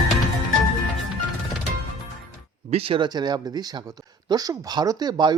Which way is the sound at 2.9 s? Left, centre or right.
Right.